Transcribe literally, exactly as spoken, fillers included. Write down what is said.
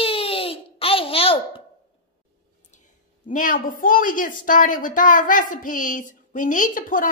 I help. Now, before we get started with our recipes, we need to put on